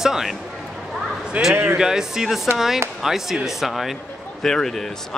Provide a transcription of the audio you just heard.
Sign. Do you guys see the sign? I see the sign. There it is.